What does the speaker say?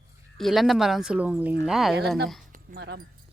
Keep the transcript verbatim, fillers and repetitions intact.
இழந்த மரம்னு சொல்லுவாங்க இல்லைங்களா, அதுதாங்க. மரம்.